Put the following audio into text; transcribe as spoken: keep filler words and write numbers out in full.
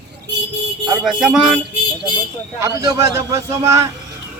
હાલો ભાઈ, સામાન આપી દો ભાઈ બસો માં.